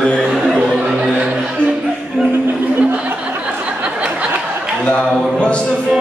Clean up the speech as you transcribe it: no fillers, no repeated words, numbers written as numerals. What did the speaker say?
Laur was the.